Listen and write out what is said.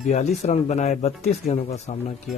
42 run बनाए, 32 गेंदों का सामना किया।